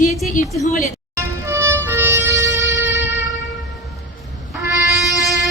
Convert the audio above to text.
Hürriyete irtihal.